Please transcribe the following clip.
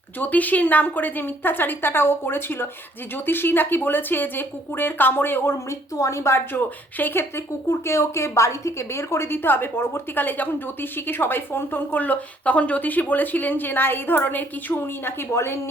জ্যোতিষীর নাম করে যে মিথ্যাচারিতাটা ও করেছিল, যে জ্যোতিষী নাকি বলেছে যে কুকুরের কামড়ে ওর মৃত্যু অনিবার্য, সেই ক্ষেত্রে কুকুরকে ওকে বাড়ি থেকে বের করে দিতে হবে। পরবর্তীকালে যখন জ্যোতিষীকে সবাই ফোন টোন করলো, তখন জ্যোতিষী বলেছিলেন যে না, এই ধরনের কিছু উনি নাকি বলেননি।